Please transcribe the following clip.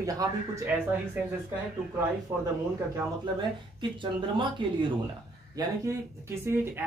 यहाँ भी कुछ ऐसा ही सेंस इसका है। To cry for the moon का क्या मतलब है कि चंद्रमा के लिए रोना, यानी कि किसी एक